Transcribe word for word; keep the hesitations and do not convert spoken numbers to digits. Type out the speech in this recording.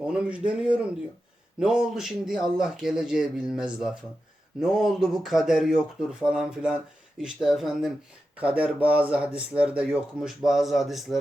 Onu müjdeliyorum diyor. Ne oldu şimdi Allah geleceği bilmez lafı? Ne oldu bu kader yoktur falan filan. İşte efendim kader bazı hadislerde yokmuş, bazı hadislerde.